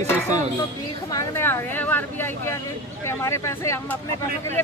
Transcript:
समस्याएं हो रही तो भीख मांगने आ गए हैं RBI के आगे कि हमारे पैसे, हम अपने पैसों के लिए।